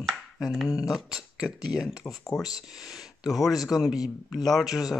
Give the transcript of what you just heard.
And not cut the end, of course. The hole is going to be larger.